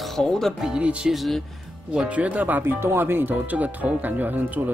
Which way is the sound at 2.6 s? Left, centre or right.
Right.